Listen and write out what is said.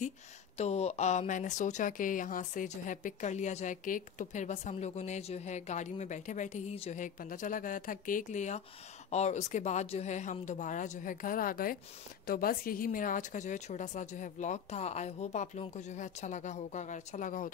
तो मैंने सोचा कि यहाँ से जो है पिक कर लिया जाए केक। तो फिर बस हम लोगों ने जो है गाड़ी में बैठे बैठे ही जो है एक बंदा चला गया था, केक लिया और उसके बाद जो है हम दोबारा जो है घर आ गए। तो बस यही मेरा आज का जो है छोटा सा जो है व्लॉग था। I hope आप लोगों को जो है अच्छा लगा होगा। अगर अच्छा लगा हो।